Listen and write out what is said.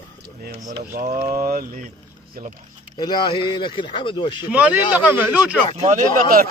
عليهم ولا الضالين. يلا أبو حسن. إلهي لك الحمد والشكر. 80 لقمة لو شوف. 80 لقمة.